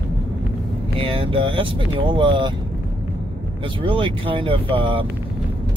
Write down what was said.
And Espanola is really kind of